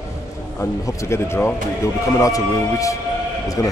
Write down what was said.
And hope to get a draw. They'll be coming out to win, which is going to